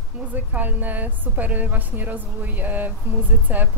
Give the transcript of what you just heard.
Muzykalne, super właśnie rozwój w muzyce.